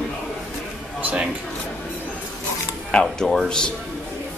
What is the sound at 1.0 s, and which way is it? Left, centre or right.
Speech, right.